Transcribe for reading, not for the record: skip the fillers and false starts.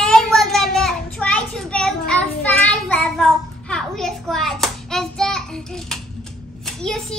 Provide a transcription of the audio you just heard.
Today we're gonna try to build a 5-level Hot Wheels garage. And you see.